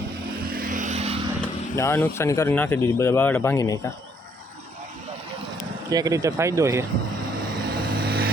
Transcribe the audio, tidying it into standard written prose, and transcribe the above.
ને આ નુકસાની કરી નાખી દીધી, બધા બાવડા ભાંગી નાખ્યા. એક રીતે ફાયદો છે.